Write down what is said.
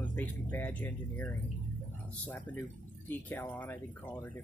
It's basically badge engineering. Slap a new decal on it and call it a different.